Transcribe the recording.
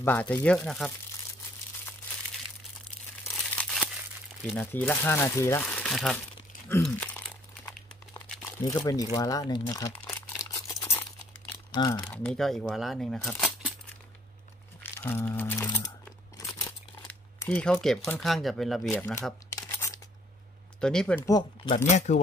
บาทจะเยอะนะครับ กี่นาทีละ5 นาทีละนะครับ นี่ก็เป็นอีกวาระหนึ่งนะครับ อันนี้ก็อีกวาระหนึ่งนะครับ ที่เขาเก็บค่อนข้างจะเป็นระเบียบนะครับ ตัวนี้เป็นพวกแบบนี้คือ